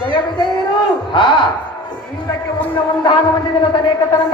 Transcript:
ಜಯ ವಿಜಯರು. ಹಿಂದಕ್ಕೆ ಒಮ್ಮೆ ಒಂದಾನ ಒಂದು ದಿನ ತನೇಕ ತನ.